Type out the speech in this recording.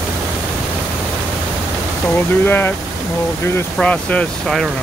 So we'll do that. We'll do this process, I don't know.